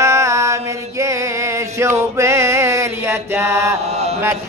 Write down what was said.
الجيش وباليتامى.